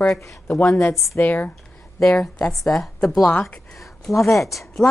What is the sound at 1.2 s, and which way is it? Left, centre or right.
Speech, left.